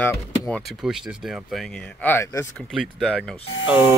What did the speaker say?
Not want to push this damn thing in. All right, let's complete the diagnosis.